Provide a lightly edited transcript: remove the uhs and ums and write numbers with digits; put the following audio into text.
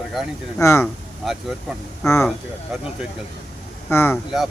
కానించిన మార్చి వరకు ఉంటుంది. కర్నూలు సైడ్కి వెళ్తాం.